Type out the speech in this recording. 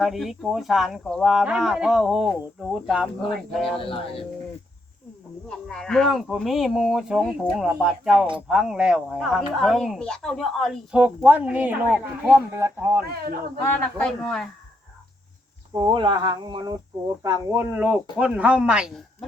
คดีโกสารก็ว่ามาพ่อฮู้ดูตามพื้นแผ่น เมืองผู้มีหมู่สงผงระบาดเจ้าพังแล้วให้หำเทิง ทุกวันนี้โลกความเดือดร้อนเที่ยว โกละหังมนุษย์โกกังวลโลกคนเฮาใหม่